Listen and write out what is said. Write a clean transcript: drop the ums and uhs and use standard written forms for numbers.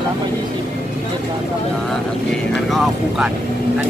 รับมา20 7บาทครับ โอเคงั้นก็เอาคู่กันอัน